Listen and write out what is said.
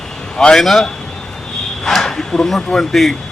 ఆయన ఇప్పుడున్నటువంటి